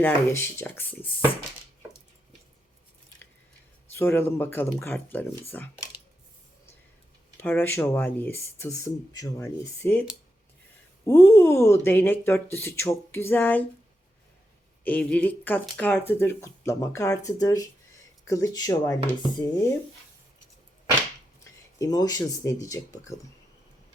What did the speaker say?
Yaşayacaksınız? Soralım bakalım kartlarımıza. Para şövalyesi, tılsım şövalyesi. Uuu, değnek dörtlüsü çok güzel. Evlilik kartıdır, kutlama kartıdır. Kılıç şövalyesi. Emotions ne diyecek bakalım.